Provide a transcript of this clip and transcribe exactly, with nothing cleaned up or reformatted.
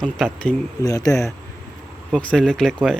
ต้องตัดทิ้งเหลือแต่ พวกเส้นเล็กๆไว้